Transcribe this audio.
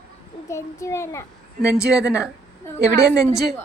നെഞ്ചുവേദന. നെഞ്ചുവേദന. എവിടെയാ നെഞ്ച്?